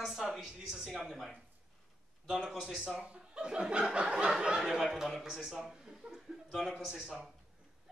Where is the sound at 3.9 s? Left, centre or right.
Centre.